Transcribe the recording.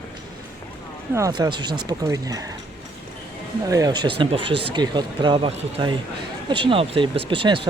No a teraz już na spokojnie. No ja już jestem po wszystkich odprawach tutaj. Znaczy no, tej bezpieczeństwa.